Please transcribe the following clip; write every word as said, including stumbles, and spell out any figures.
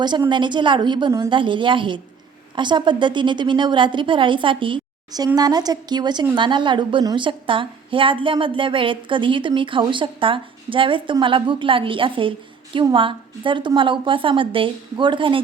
व शेंगदाण्याचे लाडूही बनवून झालेले आहेत. अशा पद्धतीने तुम्ही नवरात्री फराळीसाठी शेंगदाणा चक्की व शेंगदाणा लाडू बनवू शकता. हे आदल्यामधल्या वेळेत कधीही तुम्ही खाऊ शकता, ज्यावेळेस तुम्हाला भूक लागली असेल किंवा जर तुम्हाला उपवासामध्ये गोड खाण्याची.